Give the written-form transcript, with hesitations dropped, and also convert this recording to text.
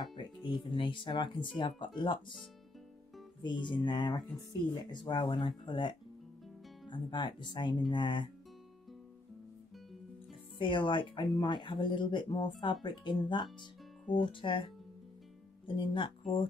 Fabric evenly, so I can see I've got lots of ease in there. I can feel it as well when I pull it, and about the same in there. I feel like I might have a little bit more fabric in that quarter than in that quarter.